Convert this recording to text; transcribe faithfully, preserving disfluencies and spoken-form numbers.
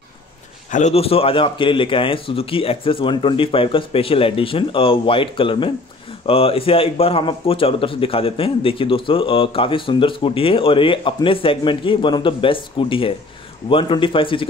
Hello दोस्तों, आज हम आपके लिए लेकर आए हैं Suzuki Access one twenty five का special edition white colour में। इसे एक बार हम आपको चारों तरफ से दिखा देते हैं। देखिए दोस्तों, काफ़ी सुंदर स्कूटी है और ये अपने सेगमेंट की one of the best scooty है। One twenty five C C.